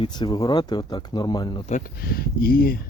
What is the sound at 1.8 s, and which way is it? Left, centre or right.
Speech, left.